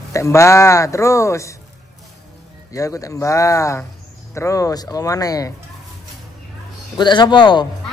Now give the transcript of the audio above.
Tek Mbah, terus. Ya iku tek Mbah. Terus apa maneh? Iku tek sapa?